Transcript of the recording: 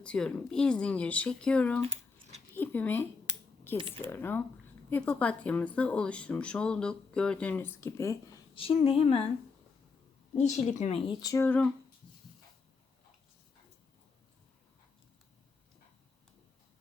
Batıyorum. Bir zincir çekiyorum. İpimi kesiyorum ve papatyamızı oluşturmuş olduk gördüğünüz gibi. Şimdi hemen yeşil ipime geçiyorum.